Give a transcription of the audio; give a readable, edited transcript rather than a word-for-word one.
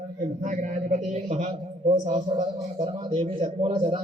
మహాగణాధిపతి నమః. ఓ సహస్రపరమ పరమాదేవి సత్మూల సదా.